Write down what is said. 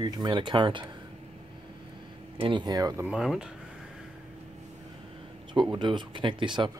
Huge amount of current anyhow at the moment. So what we'll do is we'll connect this up.